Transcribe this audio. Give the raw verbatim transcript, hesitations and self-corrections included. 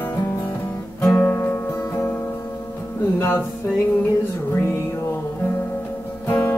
Nothing is real.